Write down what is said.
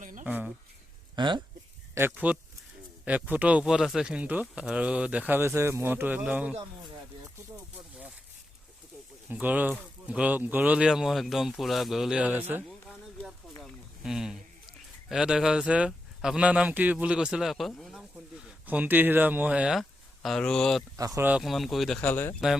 অঁ, হে 1 ফুট, 1 ফুটৰ ওপৰত আছে শিংটো। আৰু দেখা পাইছে ম'হটো একদম গৰলীয়া ম'হ, একদম পূৰা গৰলীয়া হৈ আছে। এয়া দেখা হৈছে। আপোনাৰ নাম কি বুলি কৈছিলে আকৌ? সোণটি হীৰা ম'হ এয়া। আৰু আখৰা অকণমান কৰি দেখালে।